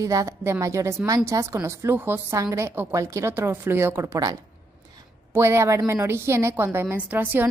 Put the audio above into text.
De mayores manchas con los flujos, sangre o cualquier otro fluido corporal. Puede haber menor higiene cuando hay menstruación.